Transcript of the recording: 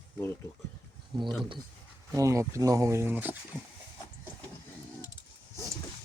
Вороток. Вороток. Воно під ногою у нас.